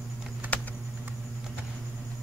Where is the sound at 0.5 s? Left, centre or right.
Left.